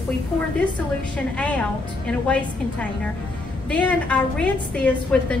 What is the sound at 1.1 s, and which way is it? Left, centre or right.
Speech, centre.